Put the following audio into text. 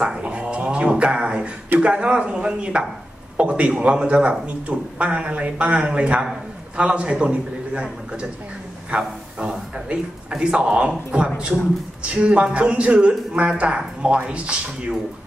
ที่ผิวกาย ผิวกายถ้าเราสมมติมันมีแบบปกติของเรามันจะแบบมีจุดบ้างอะไรบ้างอะไรครับ ถ้าเราใช้ตัวนี้ไปเรื่อยๆ มันก็จะดีขึ้น ครับก็ แต่อีกอันที่สอง ความชุ่มชื่น ความชุ่มชื้นมาจาก Moist Shield.